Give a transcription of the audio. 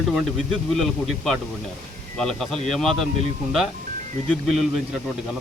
అటువంటి విద్యుత్ బిల్లులకు ఉలిక్పాటు పడినారు. వాళ్ళకి అసలు ఏమాత్రం తెలియకుండా విద్యుత్ బిల్లులు పెంచినటువంటి ఘనత.